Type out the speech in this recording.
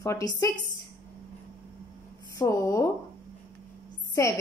46, 4, 7.